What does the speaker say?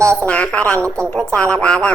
వేసిన ఆహారాన్ని తింటూ చాలా బాగా.